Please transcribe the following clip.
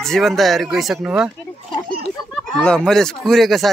जीवन दाईहरू गइसक्नु भयो। ल मैले कुरेको।